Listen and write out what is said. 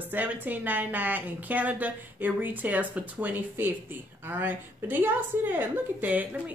$17.99 in Canada. It retails for $20.50. All right, but do y'all see that? Look at that. Let me.